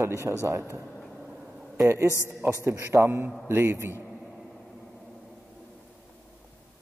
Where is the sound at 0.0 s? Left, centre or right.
Right.